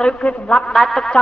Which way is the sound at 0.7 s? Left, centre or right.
Centre.